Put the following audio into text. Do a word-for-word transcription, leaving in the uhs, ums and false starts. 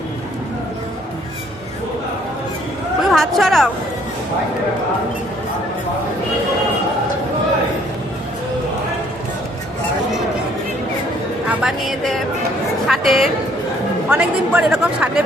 তুমি ভাত ছড়াও। আবার নিয়ে যে ষাটে, অনেকদিন পর এরকম ষাটে।